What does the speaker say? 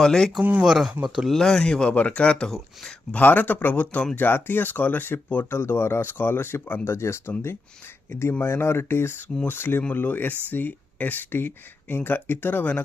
అలైకుం వరహమతుల్లాహి వబర్కాతుహు. భారత ప్రభుత్వం జాతీయ స్కాలర్షిప్ పోర్టల్ ద్వారా స్కాలర్షిప్ అందజేస్తుంది. ఇది మైనారిటీస్, ముస్లింలు, ఎస్సీ, ఎస్టీ ఇంకా ఇతర.